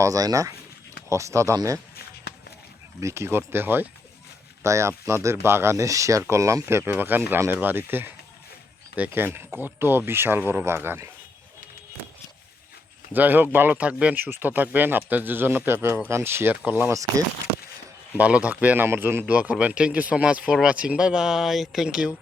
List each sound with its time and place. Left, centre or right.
0.0 s speech: right
1.1 s speech: right
3.0 s speech: right
4.6 s speech: right
13.1 s speech: right
16.9 s speech: right
18.2 s speech: centre
19.2 s speech: centre